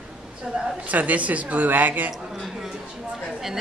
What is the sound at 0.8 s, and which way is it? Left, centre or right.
A woman's voice, right.